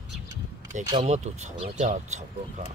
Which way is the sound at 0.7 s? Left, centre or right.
Right.